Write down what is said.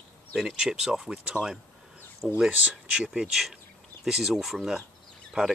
Then it chips off with time. All this chippage. This is all from the paddock.